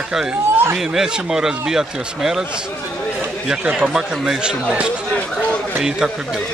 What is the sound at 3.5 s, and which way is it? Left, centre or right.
Speech, centre.